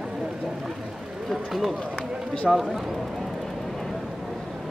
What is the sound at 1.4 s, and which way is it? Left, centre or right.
Speech, centre.